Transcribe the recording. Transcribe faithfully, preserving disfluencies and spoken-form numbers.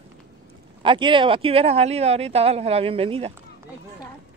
Aquí, aquí hubiera salido ahorita a darles la bienvenida. Exacto.